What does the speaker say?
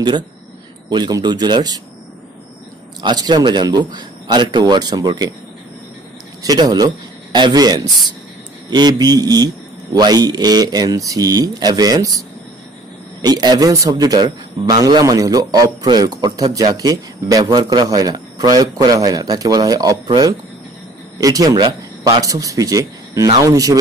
বন্ধুরা, welcome to Ujjwal arts. আজকে আমরা জানবো আরেকটা ওয়ার্ড সম্পর্কে, সেটা হলো অ্যাভেয়েন্স। ABEYANCE, অ্যাভেয়েন্স। এই অ্যাভেয়েন্স শব্দটার বাংলা মানে হলো অপ্রয়োগ, অর্থাৎ যাকে ব্যবহার করা হয় না, প্রয়োগ করা হয় না, তাকে বলা হয় অপ্রয়োগ। এটি আমরা পার্টস অফ স্পিচে নাউন হিসেবে।